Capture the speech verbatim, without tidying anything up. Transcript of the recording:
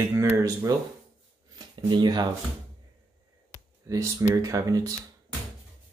Big mirror as well. And then you have this mirror cabinet.